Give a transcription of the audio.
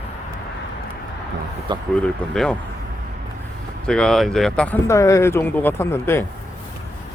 딱 보여드릴 건데요. 제가 이제 딱 한 달 정도가 탔는데.